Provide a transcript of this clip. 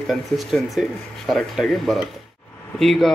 Consistency ಕರೆಕ್ಟಾಗಿ ಬರುತ್ತೆ. ಈಗ.